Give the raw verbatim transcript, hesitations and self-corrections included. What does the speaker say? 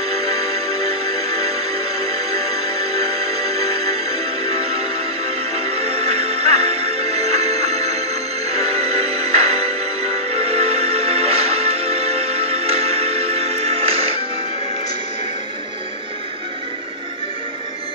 (no speech)